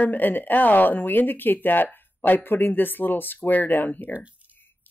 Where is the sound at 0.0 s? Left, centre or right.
Left.